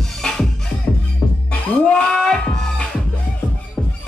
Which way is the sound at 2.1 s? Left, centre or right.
Centre.